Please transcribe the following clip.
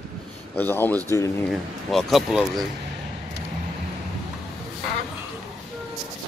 There's a homeless dude in here. Well, a couple of them.